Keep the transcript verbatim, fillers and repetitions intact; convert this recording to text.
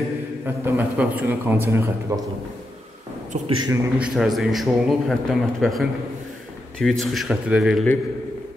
Hətta mətbəx üçün də kondisioner xətti qatılıb. Çox düşünülmüş tərzdə inşa olunub. Hətta mətbəxin T V çıxış xətti də verilib.